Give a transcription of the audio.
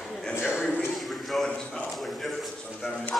And every week he would go and his mouth looked different. Sometimes